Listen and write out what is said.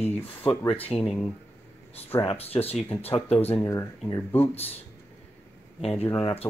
The foot retaining straps, just so you can tuck those in your boots and you don't have to